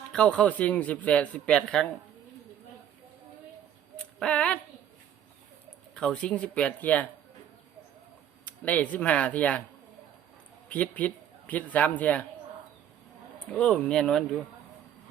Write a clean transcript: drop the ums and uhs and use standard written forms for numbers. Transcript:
เข้าชิง 18 ครั้ง ป๊าด เข้าชิง 18 เทื่อ ได้ 15 เทื่อ ผิดสามเทื่อ โอ้ แน่นอนอยู่